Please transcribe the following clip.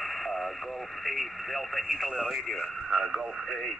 Golf 8 Delta Italy Radio. Golf 8.